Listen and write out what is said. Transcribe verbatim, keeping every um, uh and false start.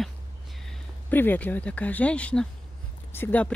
Приветливая такая женщина. Всегда.